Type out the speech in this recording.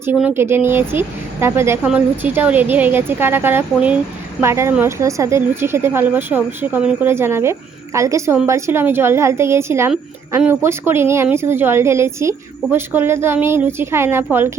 লুচিগুলো কেটে নিয়েছি। তারপর দেখো আমার লুচিটাও রেডি হয়ে গেছে। কারা কারা পনির বাটার মশলার সাথে লুচি খেতে ভালোবাসো অবশ্যই কমেন্ট করে জানাবে। কালকে সোমবার ছিল, আমি জল ঢালতে গিয়েছিলাম। আমি উপোস করিনি, আমি শুধু জল ঢেলেছি। উপোস করলে তো আমি লুচি খাই না, ফল।